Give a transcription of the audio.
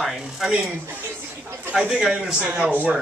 I mean, I think I understand how it works.